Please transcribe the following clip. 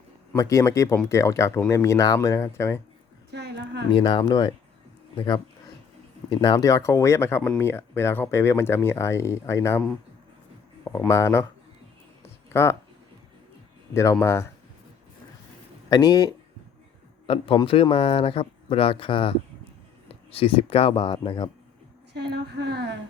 เมื่อกี้ผมแกะออกจากถุงเนี่ยมีน้ำเลยนะครับใช่ไหม ใช่แล้วค่ะ มีน้ำด้วยนะครับ มีน้ำที่ว่าเขาเวฟนะครับ มันมีเวลาเขาไปเวฟมันจะมีไอน้ำออกมาเนาะก็เดี๋ยวเรามา อันนี้ผมซื้อมานะครับ ราคา 49 บาทนะครับ ใช่แล้วค่ะ